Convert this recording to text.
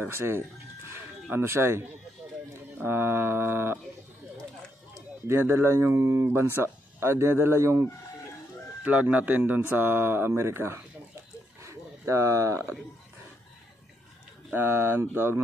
Kasi ano siya eh, dinadala yung bansa, dinadala yung flag natin doon sa Amerika. Ano tawag?